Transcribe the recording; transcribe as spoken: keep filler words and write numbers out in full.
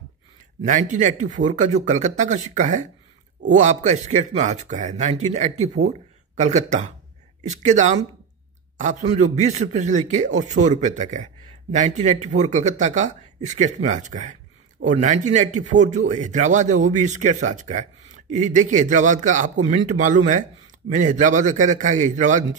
Nineteen eighty four का जो कलकत्ता का सिक्का है वो आपका स्केच में आ चुका है। Nineteen eighty four Calcutta, इसके दाम आप समझो बीस रुपये से लेके और सौ रुपये तक है। Nineteen eighty four Calcutta का स्केच में आ चुका है। और nineteen eighty four जो हैदराबाद है वो भी स्केच आ चुका है। ये देखिए हैदराबाद का आपको मिंट मालूम है, मैंने हैदराबाद का कह रखा है, हैदराबाद।